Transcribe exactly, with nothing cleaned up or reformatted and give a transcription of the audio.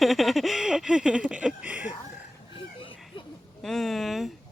อืม